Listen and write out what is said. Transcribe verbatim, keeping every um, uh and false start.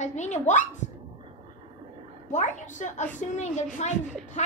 Tasmania, what? Why are you so assuming they're tiny?